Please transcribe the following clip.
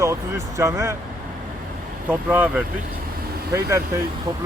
33 canı toprağa verdik. Peyderpey.